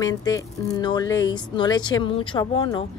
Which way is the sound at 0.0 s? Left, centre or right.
Centre.